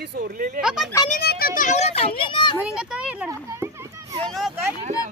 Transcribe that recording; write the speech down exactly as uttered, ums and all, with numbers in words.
सोरलेली. आपण पाणी नाही तर तो आवडत थांबली ना.